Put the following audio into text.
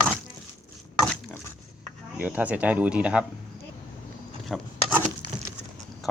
เดี๋ยวถ้าเสร็จจะให้ดูอีกทีนะครับ ครับ